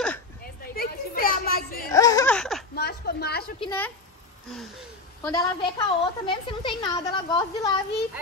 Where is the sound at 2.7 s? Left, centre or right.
Left.